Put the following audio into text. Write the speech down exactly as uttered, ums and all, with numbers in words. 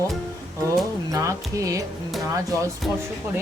ও না খেয়ে, না জল স্পর্শ করে।